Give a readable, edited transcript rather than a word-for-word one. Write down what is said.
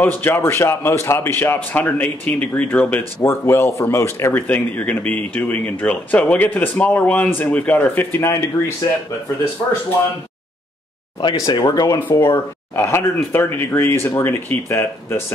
Most jobber shop, most hobby shops, 118 degree drill bits work well for most everything that you're going to be doing and drilling. So we'll get to the smaller ones, and we've got our 59 degree set, but for this first one, like I say, we're going for 130 degrees, and we're going to keep that the same.